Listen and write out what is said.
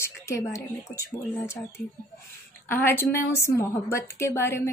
के बारे में कुछ बोलना चाहती हूँ। आज मैं उस मोहब्बत के बारे में।